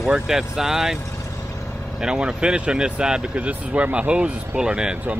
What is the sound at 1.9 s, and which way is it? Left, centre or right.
Speech, centre.